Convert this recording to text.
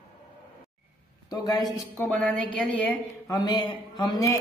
तो गाइस इसको बनाने के लिए हमने